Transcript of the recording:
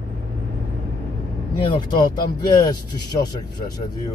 Nie no, kto tam, wiesz, czyścioszek przeszedł i już.